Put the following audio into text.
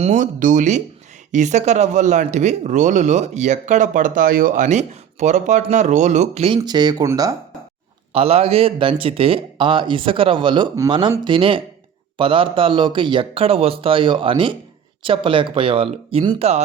ధూళి, ఇసుక రవ్వల్లాంటివి రోలులో ఎక్కడ పడతాయో అని పొరపాటున రోలు క్లీన్ చేయకుండా అలాగే దంచితే ఆ ఇసుక రవ్వలు మనం తినే పదార్థాల్లోకి ఎక్కడ వస్తాయో అని చెప్పలేకపోయేవాళ్ళు. ఇంత.